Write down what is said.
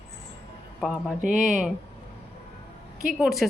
বাবা রে, কি করছে?